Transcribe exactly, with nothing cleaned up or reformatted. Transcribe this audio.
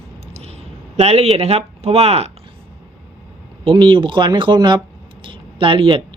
รายละเอียดนะครับ เพราะว่า ผมมีอุปกรณ์ไม่ครบนะครับ รายละเอียด